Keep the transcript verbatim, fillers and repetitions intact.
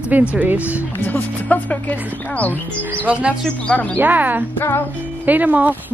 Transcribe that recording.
Het winter is. Omdat het dat ook is, het is koud. Het was net super warm. En Ja. Koud. Helemaal.